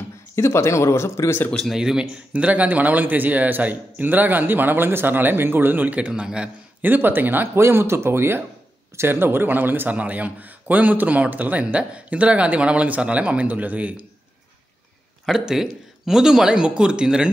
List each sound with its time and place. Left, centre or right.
0.4 s speech: left
1.7 s speech: centre
2.3 s a man's voice: centre
6.8 s a man's voice: right
15.2 s speech: centre